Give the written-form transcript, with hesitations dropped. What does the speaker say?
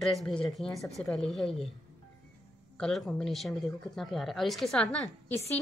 Dress भेज रखी है। सबसे पहले है ये कलर कॉम्बिनेशन भी देखो कितना प्यारा है, और इसके साथ ना इसी।